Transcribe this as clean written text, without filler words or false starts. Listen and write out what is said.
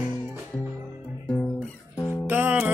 Da.